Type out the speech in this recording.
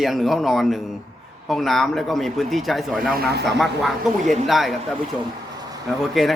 ยงหนึ่งห้องนอนหนึ่งห้องน้ำแล้วก็มีพื้นที่ใช้สอยหน้าห้องน้ำสามารถวางตู้เย็นได้ครับท่านผู้ชม โอเคนะ